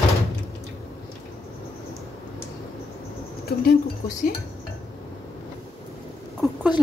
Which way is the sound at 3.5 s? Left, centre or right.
Left.